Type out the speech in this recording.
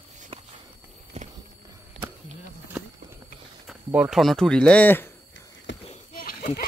ဘီထီၣ်နီၢ်ထူၣ်ဒ်လဲၣ်.